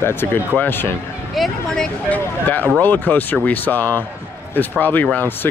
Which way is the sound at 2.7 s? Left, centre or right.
Left.